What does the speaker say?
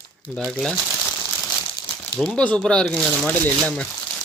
பேக்கில் ரொம்ப சூப்பராக இருக்குங்க அந்த மாடல் எல்லாமே.